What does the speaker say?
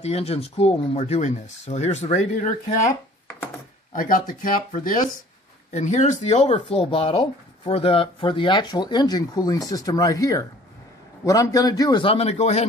The engine's cool when we're doing this. So here's the radiator cap. I got the cap for this, and here's the overflow bottle for the actual engine cooling system right here. What I'm going to do is I'm going to go ahead.